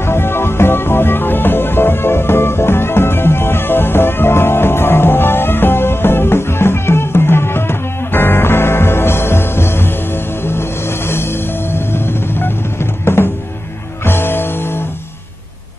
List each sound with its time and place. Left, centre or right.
0.0 s music: left